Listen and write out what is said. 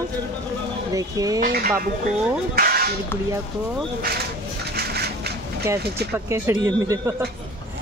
देखिए बाबू को, मेरी गुड़िया को कैसे चिपक के खड़ी है मेरे पास।